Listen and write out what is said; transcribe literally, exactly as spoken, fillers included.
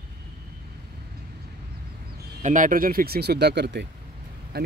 आणि नायट्रोजन फिक्सिंगसुद्धा करते. आणि.